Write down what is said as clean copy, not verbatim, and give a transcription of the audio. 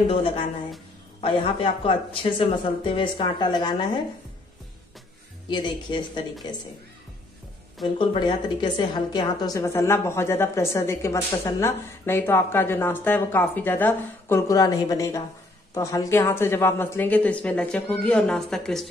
Dough लगाना है और यहाँ पे आपको अच्छे से मसलते हुए इसका आटा लगाना है। ये देखिए इस तरीके से बिल्कुल बढ़िया तरीके से हल्के हाथों से मसलना, बहुत ज्यादा प्रेशर देके मत मसलना, नहीं तो आपका जो नाश्ता है वो काफी ज्यादा कुरकुरा नहीं बनेगा। तो हल्के हाथ से जब आप मसलेंगे तो इसमें लचक होगी और नाश्ता क्रिस्पी।